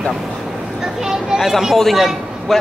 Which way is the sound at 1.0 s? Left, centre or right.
Centre.